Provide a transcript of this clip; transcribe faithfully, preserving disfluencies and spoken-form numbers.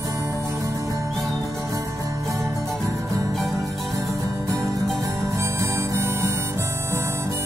(no speech)